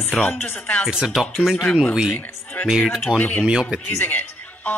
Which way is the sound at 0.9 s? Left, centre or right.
Centre.